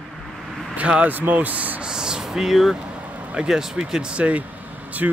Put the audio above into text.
Cosmosphere, I guess we could say, to